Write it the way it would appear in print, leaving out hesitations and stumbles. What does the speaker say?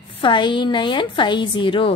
5950.